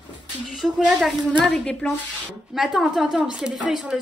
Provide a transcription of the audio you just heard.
C'est du chocolat d'Arizona avec des plantes. Mais attends, attends, attends, parce qu'il y a des feuilles sur le...